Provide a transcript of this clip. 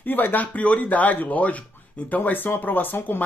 E vai dar prioridade, lógico. Então vai ser uma aprovação com